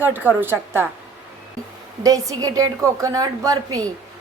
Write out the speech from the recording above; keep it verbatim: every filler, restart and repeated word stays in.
Cut करू शकता. Desiccated coconut barfi.